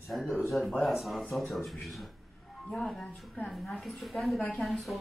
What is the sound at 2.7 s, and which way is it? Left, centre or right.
Speech, centre.